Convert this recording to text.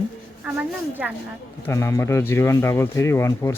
আমার নাম জান্নাত। তার নাম্বারটা 013314।